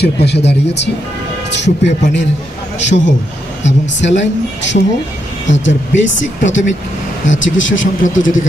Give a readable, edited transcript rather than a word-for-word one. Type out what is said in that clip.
পাশে দাঁড়িয়েছি সুপেয় পানির সহ এবং স্যালাইন সহ যার বেসিক প্রাথমিক চিকিৎসা সংক্রান্ত যদি।